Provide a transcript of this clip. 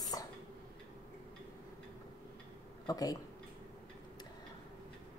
Okay.